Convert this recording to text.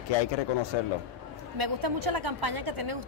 Que hay que reconocerlo. Me gusta mucho la campaña que tienen.